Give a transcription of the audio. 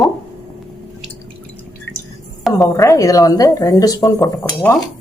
பவுடரை இதில் வந்து 2 ஸ்பூன் போட்டுக்கிடுவோம்.